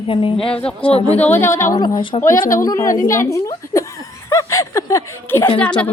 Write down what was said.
এখানে হয় সব কিছু আমি খাওয়াই দিলাম। এখানে।